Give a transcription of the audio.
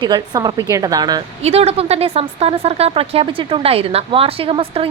സമർപ്പിക്കേണ്ടതാണ്. ഇതോടൊപ്പം തന്നെ സംസ്ഥാന സർക്കാർ പ്രഖ്യാപിച്ചിട്ടുണ്ടായിരുന്ന വാർഷിക മസ്റ്ററിംഗ്.